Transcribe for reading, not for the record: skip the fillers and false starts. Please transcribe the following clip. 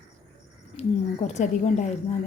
കുറച്ചധികം ഉണ്ടായിരുന്നു.